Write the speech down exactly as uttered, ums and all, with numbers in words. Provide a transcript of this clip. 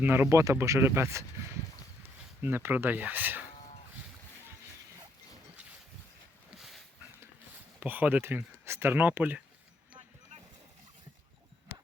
Робота, бо жеребець не продається. Походить він з Тернополя.